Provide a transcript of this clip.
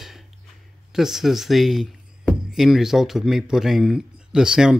This is the end result of me putting the sound